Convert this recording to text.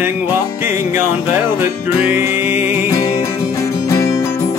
Walking on velvet green.